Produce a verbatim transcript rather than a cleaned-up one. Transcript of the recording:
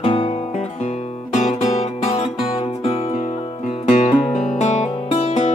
(no speech)